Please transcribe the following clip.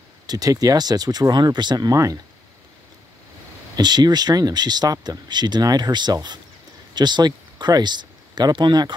to take the assets, which were 100% mine. And she restrained them. She stopped them. She denied herself. Just like Christ got up on that